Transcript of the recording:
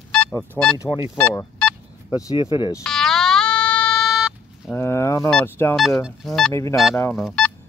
of 2024. Let's see if it is. I don't know. It's down to, maybe not. I don't know.